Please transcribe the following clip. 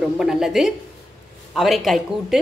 ரொம்ப நல்லது. அவரைக்காய் கூட்டு.